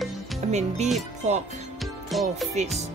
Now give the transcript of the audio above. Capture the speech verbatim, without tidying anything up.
I mean beef, pork, or fish.